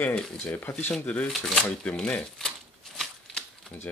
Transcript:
이제 파티션들을 제공하기 때문에 이제.